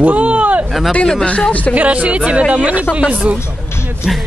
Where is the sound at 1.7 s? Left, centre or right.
Right.